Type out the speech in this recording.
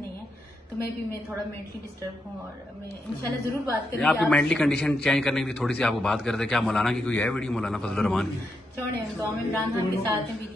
नहीं है, तो मैं थोड़ा मेंटली डिस्टर्ब हूँ और मैं इंशाल्लाह जरूर बात करूँगी। आपकी mentally condition change करने के लिए थोड़ी सी आपको बात करते हैं, क्या मौलाना की कोई है वीडियो, मौलाना फ़ज़लुर रहमान की? छोड़े उनको, हम इमरान खान के साथ हैं।